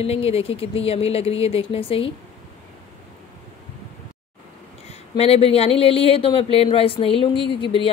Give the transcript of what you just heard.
लेंगे। देखिए कितनी यमी लग रही है देखने से ही। मैंने बिरयानी ले ली है तो मैं प्लेन राइस नहीं लूँगी क्योंकि बिरयानी।